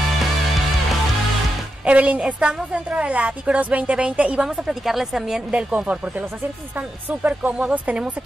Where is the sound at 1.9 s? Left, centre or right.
Right.